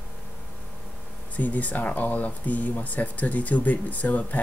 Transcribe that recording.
See, these are all of the, you must have 32-bit Bitserver